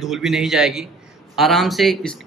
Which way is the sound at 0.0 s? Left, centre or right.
Centre.